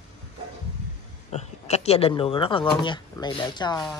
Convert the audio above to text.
Các gia đình đồ rất là ngon nha. Này để cho.